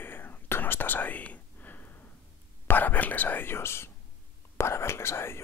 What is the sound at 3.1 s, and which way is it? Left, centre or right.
Whispering, left.